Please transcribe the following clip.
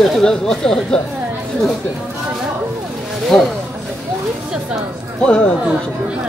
わざわざ。すみません。はい。攻撃者さん。はいはい、攻撃者さん。